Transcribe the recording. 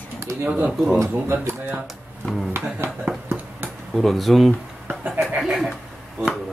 Keini ho chuan purun zung kan ti mai a. Purun zung.